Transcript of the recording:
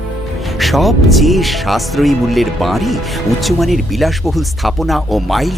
সবচেয়ে সাশ্রয়ী মূল্যের বাড়ি, উচ্চমানের বিলাসবহুল স্থাপনা ও মাইল।